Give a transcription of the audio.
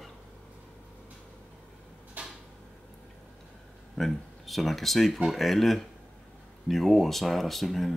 Men så man kan se på alle niveauer, så er der simpelthen.